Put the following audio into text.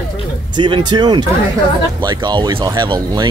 It's even tuned. Like always, I'll have a link.